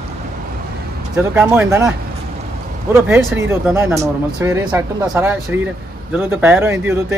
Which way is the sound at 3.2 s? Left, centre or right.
Centre.